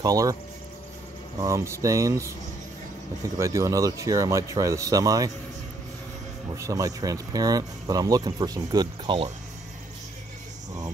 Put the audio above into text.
Color stains. I think if I do another chair, I might try the semi or semi-transparent, but I'm looking for some good color.